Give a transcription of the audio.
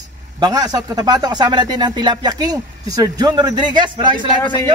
Banga, South Cotabato. Kasama natin ang Tilapia King, si Sir Jun Rodriguez. Maraming salamat sa inyo.